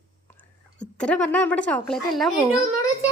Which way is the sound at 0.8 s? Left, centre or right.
Centre.